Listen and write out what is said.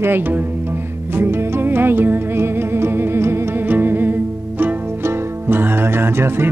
ཡོད་ཟིག་ཡོད།